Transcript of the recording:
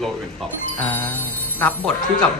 Role อื่นต่อ รับบทคู่กับ